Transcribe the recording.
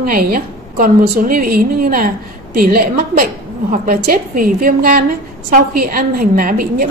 Ngày nhé. Còn một số lưu ý như là tỷ lệ mắc bệnh hoặc là chết vì viêm gan ấy, sau khi ăn hành lá bị nhiễm.